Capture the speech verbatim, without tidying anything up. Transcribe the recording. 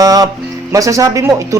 Masasabi mo, ito.